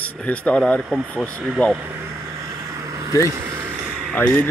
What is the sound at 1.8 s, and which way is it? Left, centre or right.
Speech, right.